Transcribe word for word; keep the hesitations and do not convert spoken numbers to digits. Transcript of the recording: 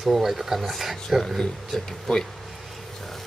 そうはいくかな。じゃあグー、じゃんけんぽい。じゃあ。